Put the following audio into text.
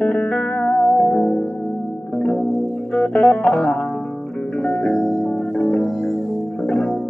(no speech)